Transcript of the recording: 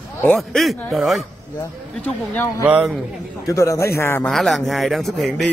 Ủa, ý, trời ơi. Đi chung cùng nhau. Vâng, chúng tôi đang thấy Hà Mã Làng Hài đang xuất hiện đi.